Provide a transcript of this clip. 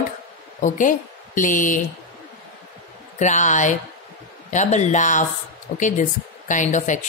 Okay, play, cry, બરાબર, laugh, okay, this kind of action.